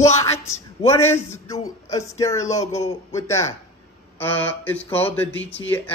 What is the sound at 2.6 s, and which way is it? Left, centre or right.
Speech, left.